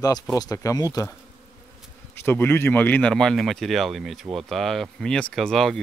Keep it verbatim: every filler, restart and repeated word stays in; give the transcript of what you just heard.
Даст просто кому-то, чтобы люди могли нормальный материал иметь. Вот. А мне сказал,